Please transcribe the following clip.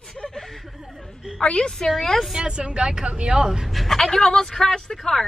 Are you serious? Yeah, some guy cut me off. And you almost crashed the car.